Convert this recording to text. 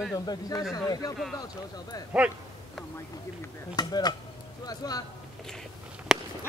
准备，提前准备。一定要碰到球，小贝。可以准备了。出来，出来。